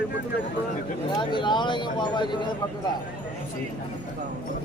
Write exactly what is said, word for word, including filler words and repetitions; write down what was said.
రామలింగం బాబాజీ మీద పట్టుడా.